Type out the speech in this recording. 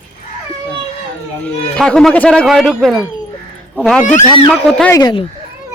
ঠাকুমাকে ছাড়া ঘরে ঢুকবে না। ও ভাবছে ঠাম্মা কোথায় গেল।